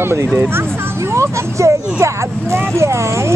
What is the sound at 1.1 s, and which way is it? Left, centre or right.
Speech, right.